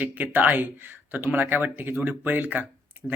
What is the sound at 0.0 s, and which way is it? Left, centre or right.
Speech, right.